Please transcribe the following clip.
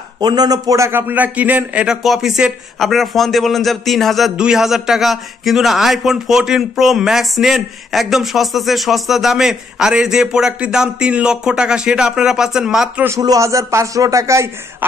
অন্যান্য প্রোডাক্ট আপনারা কিনেন, এটা কপি সেট, আপনারা ফোন দিয়ে বললেন যে 3000 2000 টাকা, কিন্তু না, iPhone 14 pro max নেন একদম সস্তা সে সস্তা দামে। আর এই যে প্রোডাক্টটির দাম 3 লক্ষ টাকা, সেটা আপনারা পাচ্ছেন মাত্র 16,500 টাকায়।